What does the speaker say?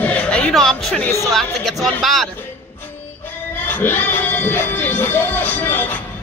And you know I'm Trini, so I have to get on bad.